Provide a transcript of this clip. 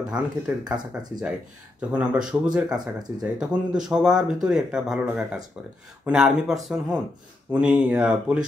ধান ক্ষেতের কাছাকাছি যাই, যখন আমরা সবুজের কাছাকাছি যাই, তখন কিন্তু সবার ভেতরে একটা ভালো লাগা কাজ করে। উনি আর্মি পার্সন হন, উনি পুলিশ।